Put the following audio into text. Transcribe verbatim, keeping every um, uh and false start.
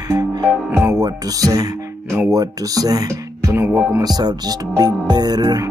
Know what to say, know what to say. Gonna work on myself just to be better.